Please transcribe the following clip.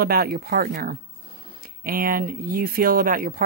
About your partner, and you feel about your